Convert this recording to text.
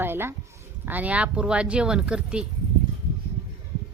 आणि अपूर्वा जेवण करते.